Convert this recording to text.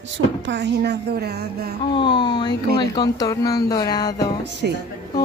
Sus páginas doradas. Ay, con el contorno en dorado. Sí.